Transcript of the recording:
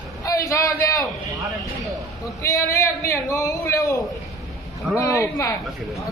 અય સહદેવ, તો 13 1 ને નો હું લેવો? લાઈનમાં.